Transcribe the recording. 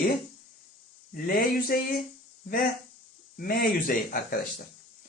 L yüzeyi ve M yüzeyi arkadaşlar.